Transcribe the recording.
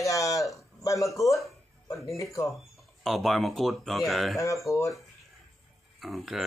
ใบมะกรูด What in this called? Oh, ใบมะกรูด Okay. Yeah, ใบมะกรูด Okay.